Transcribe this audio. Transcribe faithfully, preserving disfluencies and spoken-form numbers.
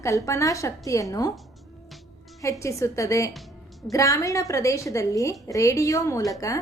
ಕಲ್ಪನಾ ಶಕ್ತಿಯನ್ನು ಹೆಚ್ಚಿಸುತ್ತದೆ. ಗ್ರಾಮೀಣ ಪ್ರದೇಶದಲ್ಲಿ ರೇಡಿಯೋ ಮೂಲಕ.